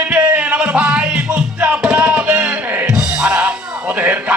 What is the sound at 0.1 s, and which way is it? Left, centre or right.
Music, centre.